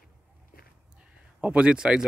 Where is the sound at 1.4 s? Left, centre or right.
Centre.